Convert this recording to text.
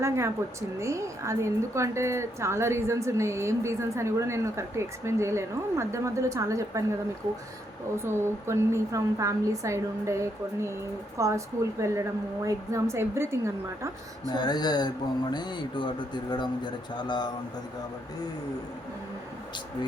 Gap వచ్చింది. అది ఎందుకంటే చాలా రీజన్స్ ఉన్నాయి. ఏం రీజన్స్ అని కూడా నేను కరెక్ట్గా ఎక్స్ప్లెయిన్ చేయలేను. మధ్య మధ్యలో చాలా చెప్పాను కదా మీకు. సో కొన్ని from family side ఉండే, కొన్ని స్కూల్కి వెళ్ళడము, ఎగ్జామ్స్, ఎవ్రీథింగ్ అనమాట. మ్యారేజ్ అయిపోగానే ఇటు అటు తిరగడం జర చాలా ఉంటుంది కాబట్టి.